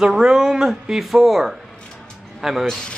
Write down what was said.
The room before. Hi, Moose.